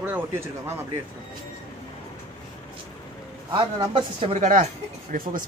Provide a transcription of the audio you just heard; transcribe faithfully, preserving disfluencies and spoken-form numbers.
கூட ஒட்டி வச்சிருக்கோம். வாங்க அப்படியே எடுத்துருவோம். ஆறு நம்பர் சிஸ்டம் இருக்காடா? அப்படியே ஃபோக்கஸ்.